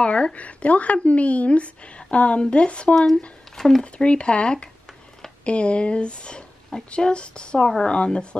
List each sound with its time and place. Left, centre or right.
0.0 s speech: left
3.5 s speech: centre
3.8 s speech: left